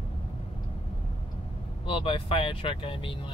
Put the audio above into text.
Well, by fire truck, I mean